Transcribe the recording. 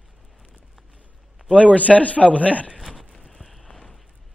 Well, they weren't satisfied with that.